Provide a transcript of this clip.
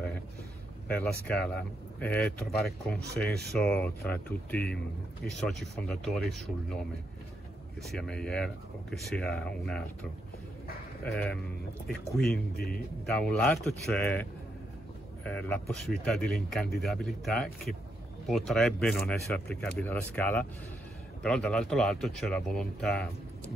Per la Scala è trovare consenso tra tutti i soci fondatori sul nome, che sia Meyer o che sia un altro. E quindi da un lato c'è la possibilità dell'incandidabilità che potrebbe non essere applicabile alla Scala, però dall'altro lato c'è la volontà